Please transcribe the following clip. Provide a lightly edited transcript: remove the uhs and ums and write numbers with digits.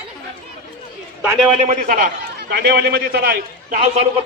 दांडेवाले मध्ये चला, दांडेवाले मध्ये चला. डाव चालू करतो.